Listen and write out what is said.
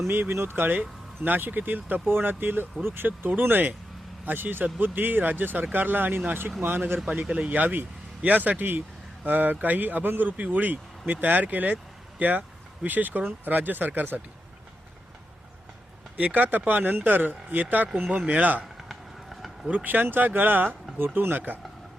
मी विनोद काळे. नाशिक येथील तपोवनातील वृक्ष तोडू नये अशी सद्बुद्धी राज्य सरकारला आणि नाशिक महानगरपालिकेला यावी यासाठी काही अभंगरूपी ओळी मी तयार केल्या आहेत, त्या विशेष करून राज्य सरकारसाठी. एका तपानंतर येता कुंभ मेळा, वृक्षांचा गळा घोटू नका.